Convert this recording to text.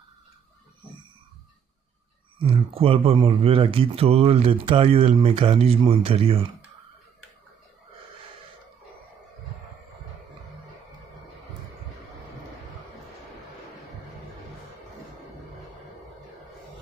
En el cual podemos ver aquí todo el detalle del mecanismo interior.